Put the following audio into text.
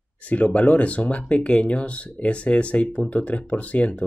Si los valores son más pequeños, ese 6.3%